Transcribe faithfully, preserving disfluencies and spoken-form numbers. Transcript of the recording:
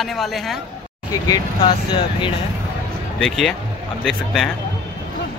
आने वाले हैं कि गेट खास भीड़ है। देखिए आप देख सकते हैं।